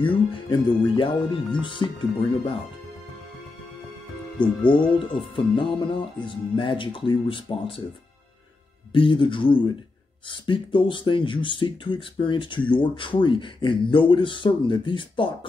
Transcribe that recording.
You and the reality you seek to bring about. The world of phenomena is magically responsive. Be the Druid. Speak those things you seek to experience to your tree and know it is certain that these thought